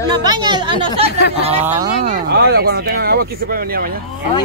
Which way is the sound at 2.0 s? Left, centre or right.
Right.